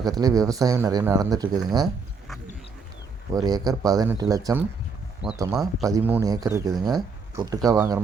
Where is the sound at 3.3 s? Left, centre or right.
Centre.